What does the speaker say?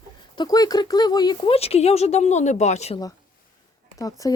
Такої крикливої квочки я вже давно не бачила. Так, це